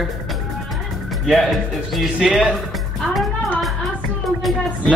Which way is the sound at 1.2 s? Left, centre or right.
Centre.